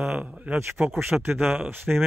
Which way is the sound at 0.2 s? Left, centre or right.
Centre.